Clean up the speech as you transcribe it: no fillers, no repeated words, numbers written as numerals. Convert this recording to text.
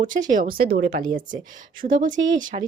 করছে, সেই অবস্থায় দৌড়ে পালিয়ে যাচ্ছে। সুধা বলছে, এ শাড়ি।